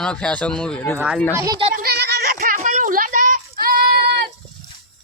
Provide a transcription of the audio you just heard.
Fashion હું વેરું. હાલ ના. અહીં જતું રહે, નકર થાપાનું ઉલાડ દે.